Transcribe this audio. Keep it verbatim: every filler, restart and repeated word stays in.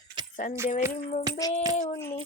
സന്ധ്യ വരും മുമ്പേ ഉണ്ണി.